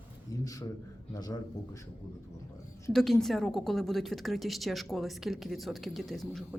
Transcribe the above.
Інші, на жаль, поки що будуть в онлайн. До кінця року, коли будуть відкриті ще школи, скільки відсотків дітей зможе ходити?